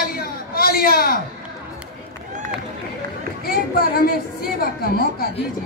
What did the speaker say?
तालियां। एक बार हमें सेवा का मौका दीजिए।